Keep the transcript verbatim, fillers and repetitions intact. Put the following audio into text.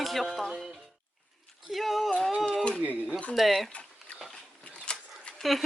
귀엽다. 귀여워. 얘기죠? 네.